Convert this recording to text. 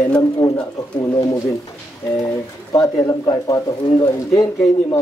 Nampon a kakhu nom uvin, pate lamkai pa toh hung doh in tin keini ma.